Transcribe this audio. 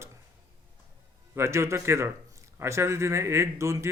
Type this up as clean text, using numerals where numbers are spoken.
राज्य होतं केरळ. अशा रीतीने 1, 2, 3.